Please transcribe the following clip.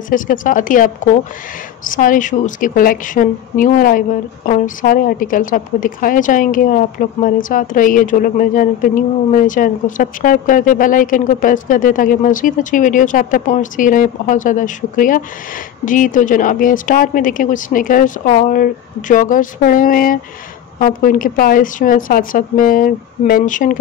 इसके साथ ही आपको सारे शूज़ की collection, new arrival और सारे आर्टिकल्स आपको दिखाए जाएंगे और आप लोग हमारे साथ रहिए। जो लोग मेरे चैनल पर न्यू हो, मेरे चैनल को सब्सक्राइब कर दे, बेल आइकन को प्रेस कर दे ताकि मज़ीद अच्छी वीडियोस आप तक पहुँचती रहे। बहुत ज़्यादा शुक्रिया जी। तो जनाब ये स्टार्ट में देखें कुछ स्नीकर्स और जॉगर्स पड़े हुए हैं। आपको इनके प्राइस जो है साथ साथ में मेंशन।